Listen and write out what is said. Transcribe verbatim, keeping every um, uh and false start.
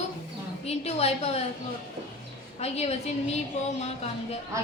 into y power four ஆகியவற்றின் me போ மா காண்க.